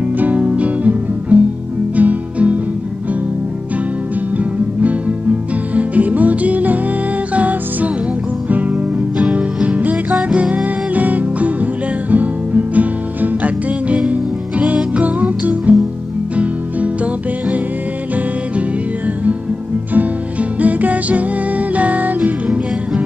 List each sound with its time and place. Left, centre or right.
0.2 s music: right
4.4 s music: right
19.9 s music: right